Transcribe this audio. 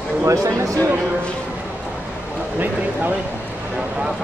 O SMSU. No, 3, okay.